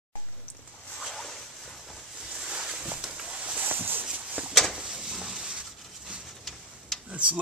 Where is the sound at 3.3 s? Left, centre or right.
Right.